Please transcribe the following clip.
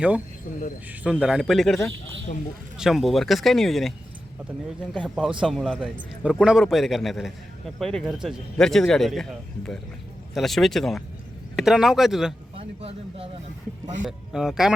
हो. सुंदर आहे. सुंदर. आणि पलीकडचा? शंभू. शंभू. बरं, कसं काय नियोजन आहे? आता नियोजन काय, पावसामुळे आता आहे. बरं, कुणाबरोबर पैरे करण्यात आले? काय पहिले घरचंच आहे. घरचीच गाडी आहे का? बरं बरं, चला, शुभेच्छा तुम्हाला. मित्रा, नाव काय तुझं? काय?